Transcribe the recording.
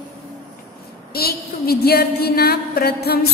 એક વિદ્યાર્થીના પ્રથમ